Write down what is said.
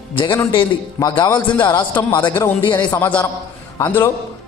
జగన్ ఉంటేంది, మాకు కావాల్సింది ఆ రాష్ట్రం మా దగ్గర ఉంది అనే సమాధానం. అందులో.